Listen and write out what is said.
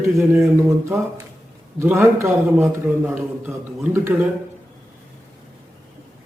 ಇದ್ದೇನೆ ಅನ್ನುವಂಥ ದುರಹಂಕಾರದ ಮಾತುಗಳನ್ನು ಆಡುವಂತಹದ್ದು ಒಂದು ಕಡೆ.